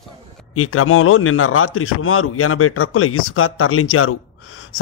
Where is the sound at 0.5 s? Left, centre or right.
Left.